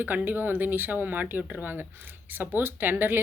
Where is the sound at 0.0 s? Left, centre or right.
Right.